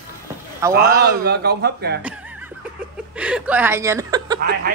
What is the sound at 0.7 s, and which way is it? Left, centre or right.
Speech, right.